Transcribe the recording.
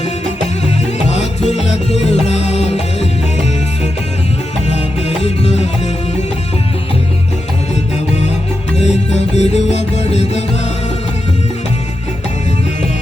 రాజులకు రాజైన యేసు ప్రభు రానయ్యున్నాడు. ఎత్తబడెదవా లేక విడువబడెదవా? ఎత్తబడెదవా?